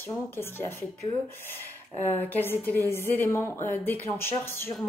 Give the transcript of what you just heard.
Qu'est-ce qui a fait que, quels étaient les éléments déclencheurs sur